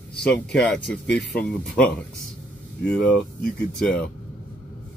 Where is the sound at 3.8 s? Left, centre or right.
Centre.